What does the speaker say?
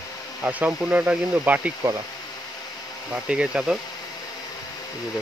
আর সম্পূর্ণটা কিন্তু বাটিক করা, বাটিকের চাদর। এই যে।